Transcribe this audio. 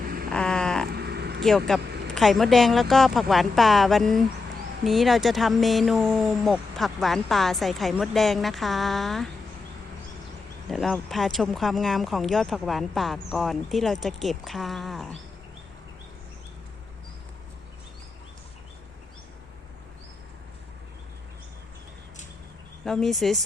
เกี่ยวกับไข่มดแดงแล้วก็ผักหวานป่าวัน นี้เราจะทำเมนูหมกผักหวานป่าใส่ไข่มดแดงนะคะ เดี๋ยวเราพาชมความงามของยอดผักหวานป่าก่อนที่เราจะเก็บค่ะ เรามีส